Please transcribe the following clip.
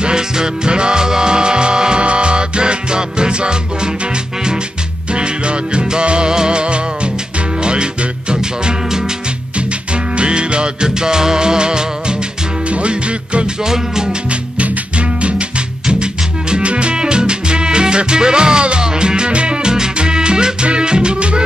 Desesperada, ¿qué estás pensando? Mira que está ahí descansando. Mira que está ahí descansando. Desesperada.